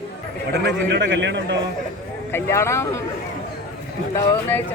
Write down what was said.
ഉടനെ ജിന്റോയുടെ കല്യാണം ഉണ്ടാവോ? കല്യാണം ഉണ്ടാവുമെന്ന്.